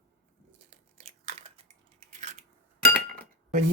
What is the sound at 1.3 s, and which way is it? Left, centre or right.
Typing, right.